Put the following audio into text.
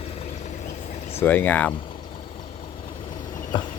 สวยงาม